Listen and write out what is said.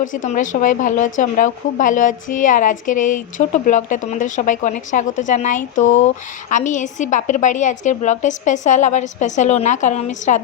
করছি তোমরা সবাই ভালো আছো, আমরাও খুব ভালো আছি। আর আজকের এই ছোট ব্লগটা তোমাদের সবাইকে অনেক স্বাগত জানাই। তো আমি এসেছি বাপের বাড়ি। আজকের ব্লগটা স্পেশাল, আবার স্পেশালও না, কারণ আমি শ্রাদ্ধ।